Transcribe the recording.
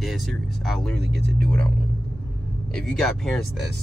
Dead serious. I literally get to do what I want. If you got parents that's